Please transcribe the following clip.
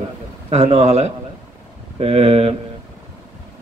Ahno hale.